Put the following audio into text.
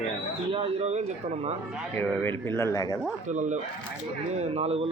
20,000 చెప్తానమ్మా. 20,000. పిల్లలే కదా? పిల్లలు లేవు. అన్నీ నాలుగు.